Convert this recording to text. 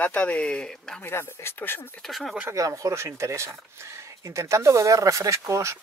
Lata de... Ah, mirad, esto es una cosa que a lo mejor os interesa. Intentando beber refrescos.